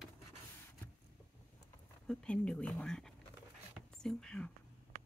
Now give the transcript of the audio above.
What pen do we want? Zoom out.